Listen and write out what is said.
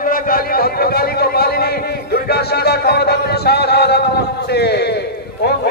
Kali Bhadrakali Kapalini Durga Shiva ক্ষমদাত্রী Sadha namaste. Om.